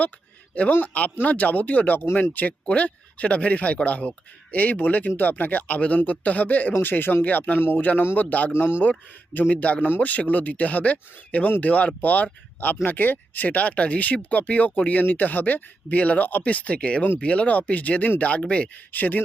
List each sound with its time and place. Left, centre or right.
0.7 s speech: left
8.5 s speech: left
8.8 s speech: left
18.9 s speech: left